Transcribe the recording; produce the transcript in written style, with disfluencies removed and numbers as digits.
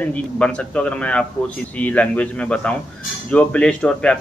Engineer बन सकते हो। अगर मैं आपको सी लैंग्वेज में बताऊं, जो प्ले स्टोर पे।